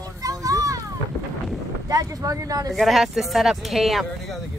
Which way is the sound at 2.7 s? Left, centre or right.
Centre.